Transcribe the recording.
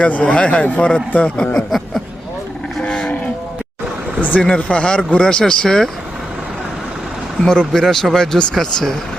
আছে, high high পরে তো জিনের পাহাড় ঘোরা শেষে মুরব্বীরা সবাই জুস খাচ্ছে।